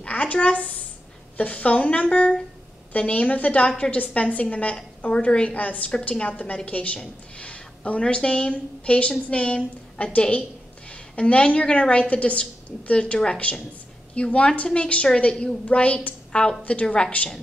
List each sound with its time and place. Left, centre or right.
0.0 s a woman's voice: left
16.3 s a sound: left
16.8 s a woman's voice: left